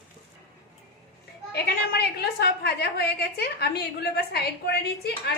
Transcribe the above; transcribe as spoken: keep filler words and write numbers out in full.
এখানে আমার এগুলো সব ভাজা হয়ে গেছে, আমি এগুলো এবার সাইড করে নিচ্ছি। আর